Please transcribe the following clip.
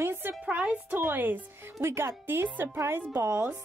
Surprise toys. We got these surprise balls.